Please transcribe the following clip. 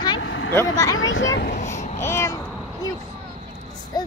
Yep. There's a button right here, and you.